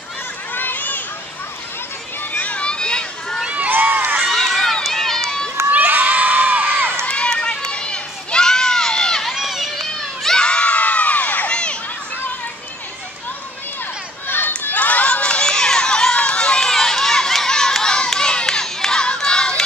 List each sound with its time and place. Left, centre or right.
0.6 s a sound: left
2.3 s a sound: left
3.4 s run: right
3.7 s run: right
4.3 s run: centre
5.7 s crowd: right
7.1 s run: left
9.3 s run: centre
10.2 s crowd: centre; by 11.5 s left
14.2 s run: left
14.6 s crowd: left; by 19.6 s centre